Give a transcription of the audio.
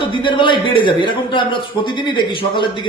দিনের বেলায় বেড়ে যাবে, এরকমটা আমরা প্রতিদিনই দেখি সকালের দিকে।